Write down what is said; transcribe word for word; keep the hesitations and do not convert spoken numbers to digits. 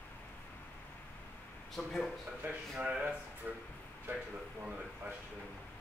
Some pills. Objection, Your Honor. I ask for object to the form of the question.